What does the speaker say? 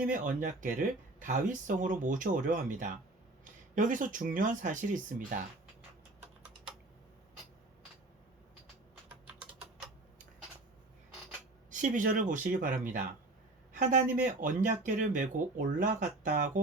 언약궤를 다윗성으로 모셔오려 합니다. 여기서 중요한 사실이 있습니다. 12절을 보시기 바랍니다. 하나님의 언약궤를 메고 올라갔다고.